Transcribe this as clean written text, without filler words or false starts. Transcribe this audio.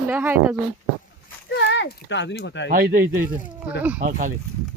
लय आहेत अजून. इथं अजून एक होता. हा, इथे इथे इथे. हा, खाली.